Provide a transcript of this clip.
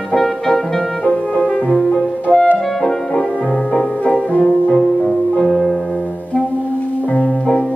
(no speech)